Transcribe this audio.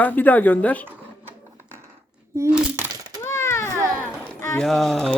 Bir daha gönder. Ya.